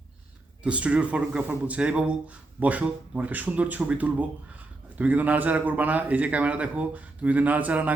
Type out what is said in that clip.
তো স্টুডিওর ফটোগ্রাফার বলছে, এই বাবু বসো, তোমার একটা সুন্দর ছবি তুলবো, তুমি কিন্তু নাড়াচাড়া করবা না, এই যে ক্যামেরা দেখো, তুমি যদি নাড়াচাড়া না